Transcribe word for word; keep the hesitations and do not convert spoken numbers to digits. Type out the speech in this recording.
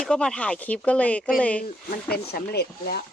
ก็มาถ่ายคลิปก็เลยก็เลย มันเป็นสำเร็จแล้ว